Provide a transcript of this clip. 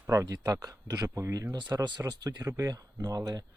Справді так дуже повільно зараз ростуть гриби, ну але.